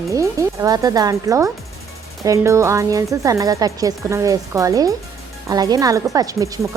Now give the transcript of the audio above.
తర్వాత దాంట్లో 2 ఆనియన్స్ సన్నగా కట్ చేసుకున్నవి వేసుకోవాలి. అలాగే 4 పచ్చిమిర్చి ముక్కలు.